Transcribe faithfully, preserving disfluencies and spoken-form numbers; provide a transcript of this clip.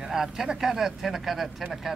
Uh, tena kata, tena kata, tena kata.